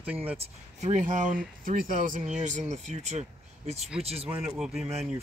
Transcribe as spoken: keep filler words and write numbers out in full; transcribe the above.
That's three thousand years in the future, which, which is when it will be manufactured.